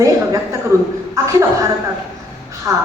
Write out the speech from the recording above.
स्नेह व्यक्त करून अखिल भारतात हा.